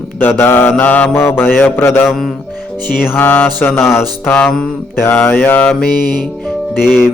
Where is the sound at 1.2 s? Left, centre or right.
Left.